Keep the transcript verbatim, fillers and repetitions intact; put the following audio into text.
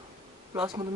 Lassen wir.